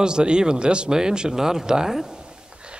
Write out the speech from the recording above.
That even this man should not have died?